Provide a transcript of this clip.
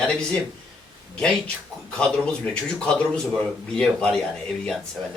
Yani bizim genç kadromuz bile, çocuk kadromuz bile var yani evliya sevenler.